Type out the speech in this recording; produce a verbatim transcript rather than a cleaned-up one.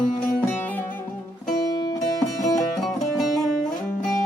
(no speech)